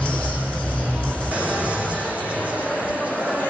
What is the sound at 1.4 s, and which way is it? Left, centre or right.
Music, right.